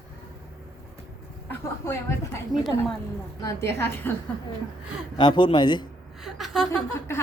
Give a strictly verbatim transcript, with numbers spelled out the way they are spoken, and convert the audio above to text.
เอาเอายังไม่ตาย มีแต่มันอะ นอนเตียงข้างกัน อ่าพูดใหม่สิ ผักกา